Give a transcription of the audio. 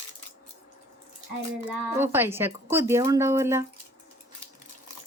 ഓ, പൈസക്ക് കൊതിയാവുണ്ടാവുമല്ലോ.